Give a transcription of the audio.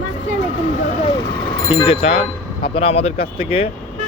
কিনতে চান, আপনারা আমাদের কাছ থেকে।